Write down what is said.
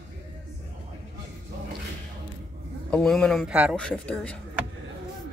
Aluminum paddle shifters.